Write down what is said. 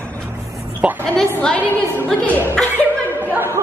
Fuck. And this lighting is, look at it, I'm a ghost.